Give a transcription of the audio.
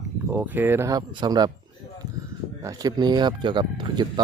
โอเคนะครับสำหรับ คลิปนี้ครับเกี่ยวกับธุรกิจเตา